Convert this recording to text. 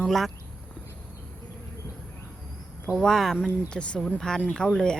นุรักษ์ เพราะว่ามันจะสูญพันธุ์เขาเลย